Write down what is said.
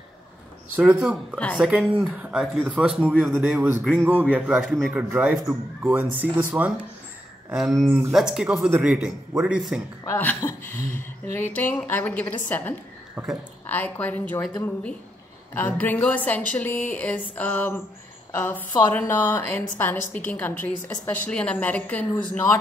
So Ritu, Hi. Second, actually the first movie of the day was Gringo. We had to actually make a drive to go and see this one. And let's kick off with the rating. What did you think? Wow. Rating, I would give it a 7. Okay. I quite enjoyed the movie. Gringo essentially is a foreigner in Spanish-speaking countries, especially an American who's not